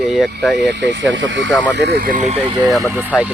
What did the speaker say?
এই একটা, এই সেন্সর দুটো আমাদের এই যে আমাদের সাইকেল।